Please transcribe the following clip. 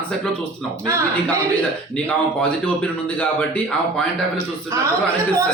లో చూస్తున్నావు. మేబీ నీకు ఆమె మీద, నీకు ఆమె పాజిటివ్ ఒపీనియన్ ఉంది కాబట్టి ఆమె point of view చూస్తున్నప్పుడు అనిపిస్తుంది.